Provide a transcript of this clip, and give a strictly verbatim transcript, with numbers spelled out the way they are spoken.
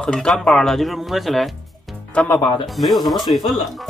很干巴了，就是摸起来干巴巴的，没有什么水分了。